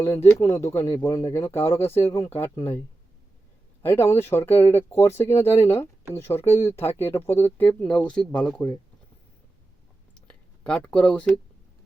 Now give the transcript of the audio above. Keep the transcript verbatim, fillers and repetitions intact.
বলেন, যে কোনো দোকানে বলেন না কেন, কারো কাছে এরকম কাঠ নাই। আর এটা আমাদের সরকার এটা করছে কিনা জানি না, কিন্তু সরকার যদি থাকে এটা পদক্ষেপ নেওয়া উচিত, ভালো করে কাট করা উচিত।